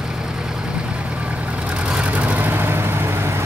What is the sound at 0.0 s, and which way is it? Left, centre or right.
Vehicle, centre.